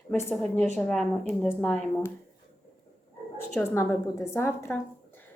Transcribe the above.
Ми сьогодні живемо і не знаємо, що з нами буде завтра.